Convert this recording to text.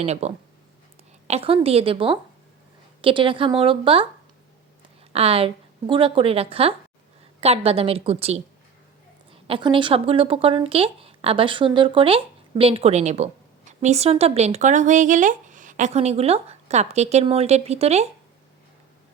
নেব। এখন দিয়ে দেব কেটে রাখা মোরব্বা আর গুঁড়া করে রাখা কাঠবাদামের কুচি। এখন এই সবগুলো উপকরণকে আবার সুন্দর করে ব্লেন্ড করে নেব। মিশ্রণটা ব্লেন্ড করা হয়ে গেলে এখন এগুলো কাপকেকের মোল্ডের ভিতরে।